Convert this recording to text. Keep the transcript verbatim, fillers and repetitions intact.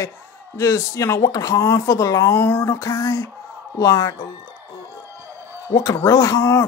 Just, you know, working hard for the Lord, okay? Like, working really hard.